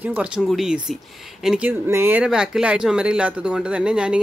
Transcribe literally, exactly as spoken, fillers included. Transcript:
കുറച്ചും കൂടി ഈസി. എനിക്ക് നേരെ ബാക്കിലായിട്ട് ചുമരില്ലാത്തത് കൊണ്ട് തന്നെ ഞാനിങ്ങനെ.